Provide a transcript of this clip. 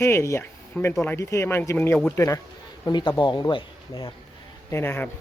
ท่ดีอ่ะ มันเป็นตัว ride ที่เท่มากจริงๆมันมีอาวุธด้วยนะ มันมีตะบองด้วยนะครับ เนี่ยนะครับ